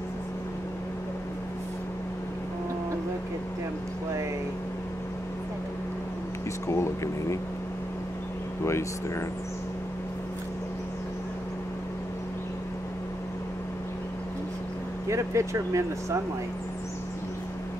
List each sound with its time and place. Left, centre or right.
6.7 s speech: left
15.0 s speech: right